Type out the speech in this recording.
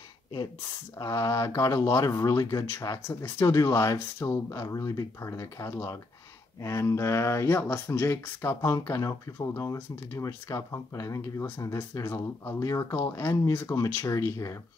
It's got a lot of really good tracks that they still do live, still a really big part of their catalog. And yeah, Less Than Jake, ska punk. I know people don't listen to too much ska punk, but I think if you listen to this, there's a lyrical and musical maturity here.